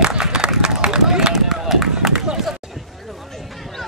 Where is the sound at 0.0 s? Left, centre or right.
Right.